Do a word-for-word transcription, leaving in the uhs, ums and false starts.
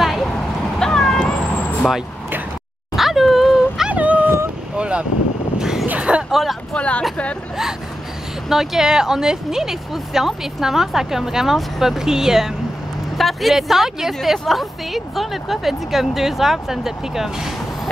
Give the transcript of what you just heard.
Bye! Bye! Bye. Allô! Allô! Hola. Hola, hola, peuple! Donc, euh, on a fini l'exposition, puis finalement, ça a comme vraiment pas pris euh, Ça a pris le temps que c'était censé. Disons, le prof a dit comme deux heures, puis ça nous a pris comme.